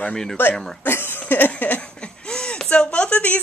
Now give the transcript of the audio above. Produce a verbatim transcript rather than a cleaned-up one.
Buy me a new But- camera. So both of these